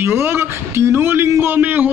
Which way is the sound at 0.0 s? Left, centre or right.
Right.